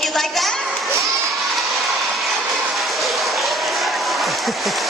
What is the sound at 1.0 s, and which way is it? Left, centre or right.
Children shouting, right.